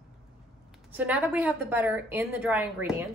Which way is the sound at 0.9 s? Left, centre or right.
Centre.